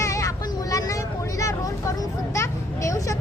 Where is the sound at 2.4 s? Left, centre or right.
Left.